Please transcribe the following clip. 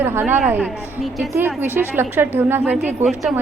राहणार आहे. इथे एक विशेष लक्षात ठेवण्यासारखी गोष्ट.